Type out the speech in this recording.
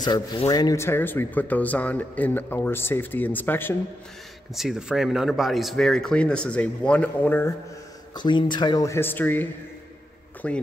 Our brand new tires, we put those on in our safety inspection. You can see the frame and underbody is very clean. This is a one owner, clean title history, clean.